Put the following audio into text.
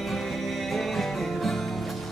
(no speech)